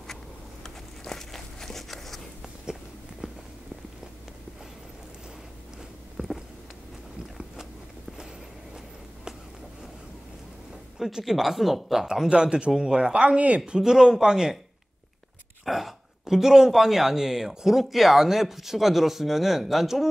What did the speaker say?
솔직히 맛은 없다. 남자한테 좋은 거야. 빵이 부드러운 빵이 아니에요. 고로케 안에 부추가 들었으면은 난 좀